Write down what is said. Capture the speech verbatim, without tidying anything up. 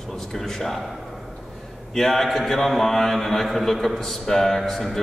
So let's give it a shot. Yeah, I could get online and I could look up the specs and do